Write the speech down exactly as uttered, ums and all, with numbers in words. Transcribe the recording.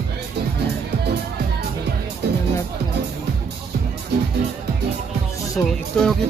Tingnan natin. So ito.